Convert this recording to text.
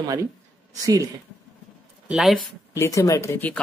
हमारी सील है। Life lithium battery की।